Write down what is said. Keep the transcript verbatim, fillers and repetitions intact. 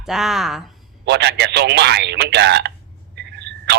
จ้า ว่าท่านจะส่งมาให้มันก็ เขา